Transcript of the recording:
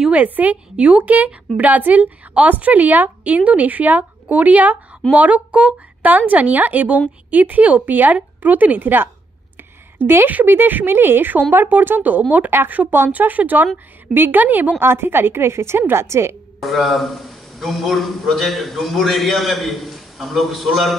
USA, UK, Brazil, Australia, Indonesia, Korea, Morocco, Tanzania এবং ইথিওপিয়ার প্রতিনিধিরা। দেশ বিদেশ মিলিয়ে সোমবার পর্যন্ত মোট 150 জন বিজ্ঞানী এবং আধিকারিকরা এসেছেন রাজ্যে। और डुम्बुर प्रोजेक्ट, डुम्बुर एरिया में भी हम लोग सोलर।